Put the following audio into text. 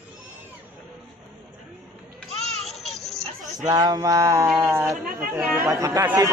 Selamat Bupati. Makasih.